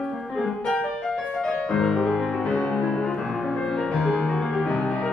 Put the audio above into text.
(no speech)